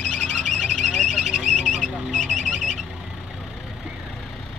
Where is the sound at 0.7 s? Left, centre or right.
Centre.